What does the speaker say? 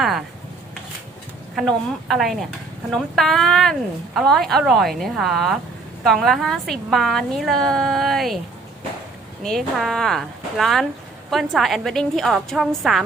ขนมอะไรเนี่ย ขนมตาล อร่อยอร่อยนะคะกล่องละ 50 บาทนี่เลย นี่ค่ะ ร้านเปิ้ลชาแอนด์เวดดิ้งที่ออกช่อง 3